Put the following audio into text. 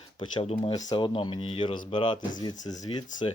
Почав, думаю, все одно мені її розбирати звідси, звідси.